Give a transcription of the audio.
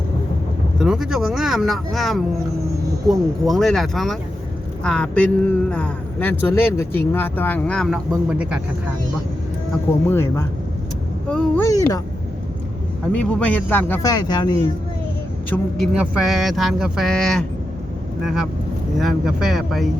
ถนนก็เจ้าก็งามเนาะงาม กว้างขวางเลยแหละทั้งนั้น เป็น แลนสวนเล่นก็จริงเนาะแต่ว่างามเนาะเบิ่งบรรยากาศข้างๆเห็นบ่ทางขวามือเห็นบ่ โอ้ยเนาะ อันมีผู้มาเฮ็ดร้านกาแฟแถวนี้ ชมกินกาแฟทานกาแฟ นะครับทานกาแฟไป